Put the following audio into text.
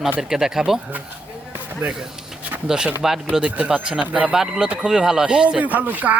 আপনাদেরকে দেখাবো। দেখেন। দর্শক, বাটগুলো দেখতে পাচ্ছেন আপনারা, বাটগুলো তো খুবই ভালো আসছে। খুবই ভালো।